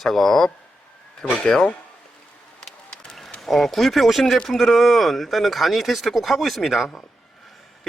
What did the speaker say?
작업 해볼게요. 구입해 오신 제품들은 일단은 간이 테스트를 꼭 하고 있습니다.